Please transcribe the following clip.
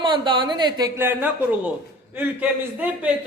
Dağı'nın eteklerine kurulu. Ülkemizde petrol